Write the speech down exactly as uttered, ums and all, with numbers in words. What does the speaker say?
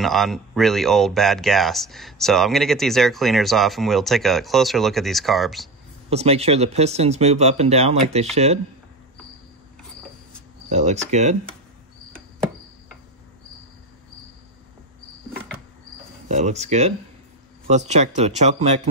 On really old bad gas. So I'm gonna get these air cleaners off and we'll take a closer look at these carbs. Let's make sure the pistons move up and down like they should. That looks good. That looks good. Let's check the choke mechanism.